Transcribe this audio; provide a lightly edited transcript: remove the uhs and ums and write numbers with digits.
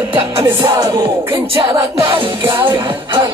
하면 사고 괜찮아 나니까.